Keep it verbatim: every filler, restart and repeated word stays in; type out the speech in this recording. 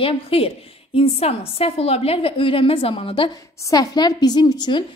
Xeyr. İnsan səhv ola bilər və öyrənmə zamanı da səhvlər bizim üçün.